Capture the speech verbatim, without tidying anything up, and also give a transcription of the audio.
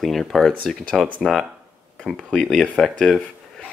Cleaner parts, so you can tell it's not completely effective.